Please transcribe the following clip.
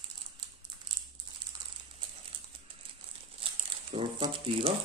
Olfattivo.